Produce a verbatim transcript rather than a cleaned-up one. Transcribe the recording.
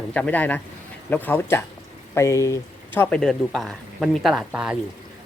ผมจำไม่ได้นะ แล้วเขาจะไป ชอบไปเดินดูปลา มันมีตลาดปลาอยู่